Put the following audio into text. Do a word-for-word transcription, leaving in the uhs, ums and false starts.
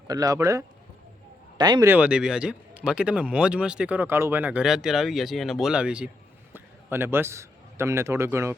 એટલે આપણે ટાઈમ રહેવા દેવી આજે. બાકી તમે મોજ મસ્તી કરો. કાળુભાઈના ઘરે અત્યારે આવી ગયા છીએ, એને બોલાવી છીએ અને બસ તમને થોડું ઘણું.